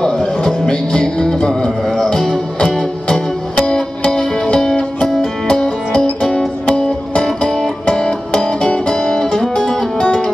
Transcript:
Make you mine.